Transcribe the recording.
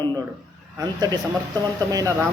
ఉన్నాడు. అంతటి సమర్థవంతమైన.